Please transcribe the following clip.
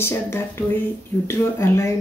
Measure that way, you draw a line.